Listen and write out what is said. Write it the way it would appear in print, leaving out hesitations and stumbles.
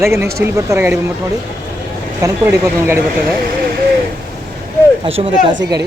ಹಾಗೆ ನೆಕ್ಸ್ಟ್ ಇಲ್ಲಿ ಬರ್ತಾರೆ ಗಾಡಿ ಬಂದ್ಬಿಟ್ಟು ನೋಡಿ, ಕನಕಪುರ ಡಿಪೋದ ಒಂದು ಗಾಡಿ ಬರ್ತದೆ, ಅಶ್ವಮೇಧ ಕ್ಲಾಸಿಕ್ ಗಾಡಿ.